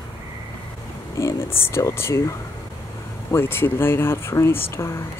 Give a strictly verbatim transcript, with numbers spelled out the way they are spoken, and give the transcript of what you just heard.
And it's still too, way too light out for any stars.